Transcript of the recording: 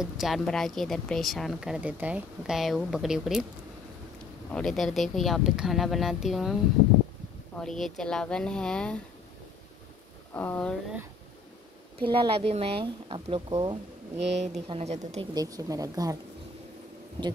जानवर आके इधर परेशान कर देता है, गाय वो बकरी उकरी। और इधर देखो यहाँ पे खाना बनाती हूँ और ये जलावन है। और फिलहाल अभी मैं आप लोग को ये दिखाना चाहती थी कि देखिए मेरा घर जो।